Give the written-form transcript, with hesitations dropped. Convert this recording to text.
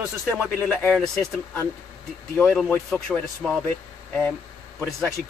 So there still might be a little air in the system, and the idle might fluctuate a small bit, but this is actually